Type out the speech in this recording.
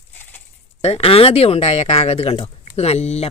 ആദ്യം ഉണ്ടായ കാകത് കണ്ടോ, ഇത് നല്ല